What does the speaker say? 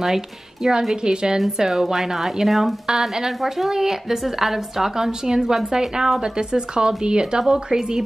Like, you're on vacation, so why not, you know? And unfortunately, this is out of stock on Shein's website now, but this is called the Double Crazy